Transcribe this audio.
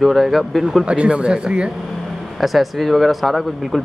जो रहेगा बिल्कुल प्रीमियम रहेगा। है, एसेसरीज वगैरह सारा कुछ बिल्कुल।